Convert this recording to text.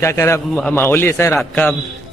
क्या करा माहौल ही ऐसा है रात का।